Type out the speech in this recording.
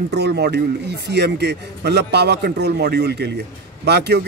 Control module ECM के, मतलब power control module के लिए। बाकियों के।